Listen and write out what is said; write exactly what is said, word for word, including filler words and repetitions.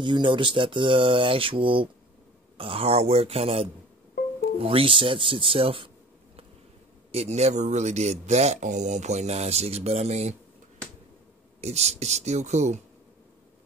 You notice that the actual uh, hardware kind of resets itself. It never really did that on one point nine six, but I mean, it's, it's still cool.